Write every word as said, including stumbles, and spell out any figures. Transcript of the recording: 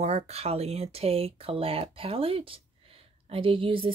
Caliente collab palette. I did use this.